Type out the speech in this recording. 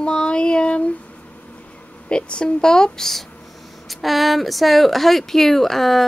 My bits and bobs. So I hope you